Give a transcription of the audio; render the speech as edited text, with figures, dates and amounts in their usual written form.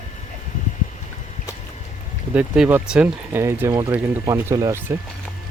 তো দেখতেই পাচ্ছেন এই যে মোটরে কিন্তু পানি চলে আসছে।